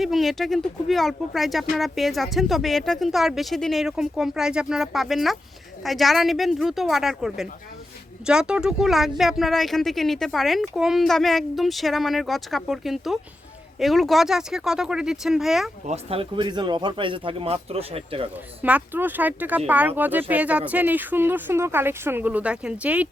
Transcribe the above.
এবং এটা কিন্তু খুবই অল্প প্রাইজে আপনারা পেয়ে যাচ্ছেন। তবে এটা কিন্তু আর বেশি দিন এরকম কম প্রাইজে আপনারা পাবেন না, তাই যারা নেবেন দ্রুত অর্ডার করবেন। যতটুকু লাগবে আপনারা এখান থেকে নিতে পারেন কম দামে, একদম সেরা মানের গজ কাপড় কিন্তু এগুলো। গজ আজকে কত করে দিচ্ছেন ভাইয়া? গজ থাকবে খুবই রিজনেবল অফার প্রাইসে থাকে মাত্র 60 টাকা গজ। মাত্র 60 টাকা পার গজে পেয়ে যাচ্ছেন এই সুন্দর সুন্দর কালেকশনগুলো। দেখেন যেই।